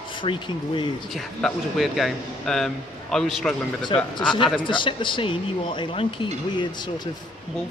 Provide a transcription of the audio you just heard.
Freaking weird. Yeah, that was a weird game. I was struggling with it. So to set the scene, you are a lanky, weird sort of